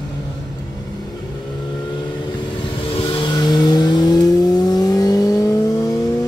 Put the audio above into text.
(no speech)